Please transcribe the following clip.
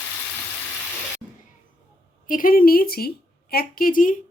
এখানে নিয়েছি 1 কেজি।